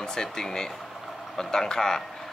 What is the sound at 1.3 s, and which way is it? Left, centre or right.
Speech, centre.